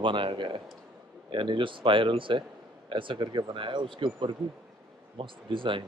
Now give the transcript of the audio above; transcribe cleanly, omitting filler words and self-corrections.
बनाया गया है, यानी जो स्पाइरल्स है ऐसा करके बनाया है, उसके ऊपर भी मस्त डिज़ाइन।